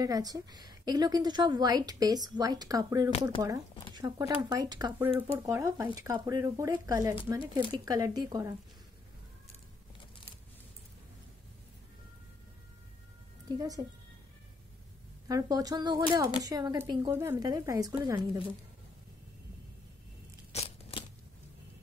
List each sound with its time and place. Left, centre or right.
0.0 s speech: centre
13.6 s speech: centre
15.2 s speech: centre
20.5 s a sound: left